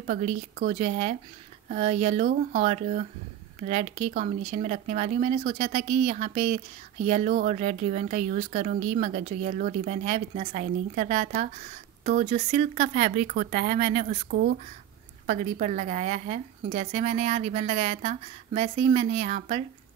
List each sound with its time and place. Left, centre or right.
0.0 s a woman's voice: right
15.2 s a woman's voice: right